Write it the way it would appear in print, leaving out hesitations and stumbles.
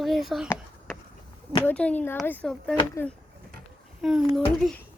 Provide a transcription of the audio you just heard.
여기서 여전히 나갈 수 없다는 그 논리.